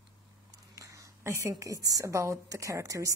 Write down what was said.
I think it's about the characteristics.